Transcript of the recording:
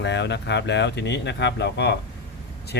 แล้วนะครับ แล้วทีนี้นะครับเราก็